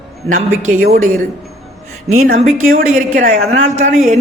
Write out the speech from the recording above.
நம்பிக்கையோடு இரு. நீ நம்பிக்கையோடு இருக்கிறாய், அதனால் தானே.